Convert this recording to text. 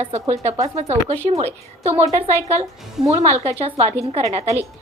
सखोल तपास व चौकशीमुळे तो मोटरसायकल मूळ मालकाच्या स्वाधीन करण्यात आली.